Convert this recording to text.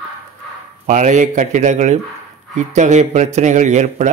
பழைய கட்டிடங்களில் இத்தகைய பிரச்சனைகள் ஏற்பட